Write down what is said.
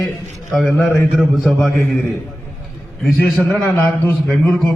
ತಾವೆಲ್ಲ ರೈತರು ಸಹಭಾಗಿಯಾಗಿದ್ದೀರಿ. ವಿಶೇಷ ಅಂದ್ರೆ ನಾನು 4 ದಿವಸ ಬೆಂಗಳೂರಿಗೆ.